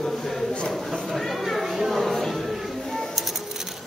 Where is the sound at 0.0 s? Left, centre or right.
Centre.